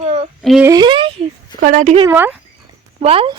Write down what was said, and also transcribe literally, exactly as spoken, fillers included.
এই কটা ঠিক বল বল।